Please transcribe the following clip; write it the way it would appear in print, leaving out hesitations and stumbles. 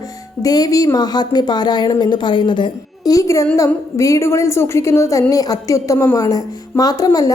ദേവി മാഹാത്മ്യ പാരായണം എന്ന് പറയുന്നത്. ഈ ഗ്രന്ഥം വീടുകളിൽ സൂക്ഷിക്കുന്നത് തന്നെ അത്യുത്തമമാണ്. മാത്രമല്ല,